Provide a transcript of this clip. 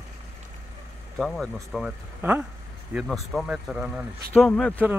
Tamo jedno 100 metara. A? Jedno 100 metara na niže. 100 metara.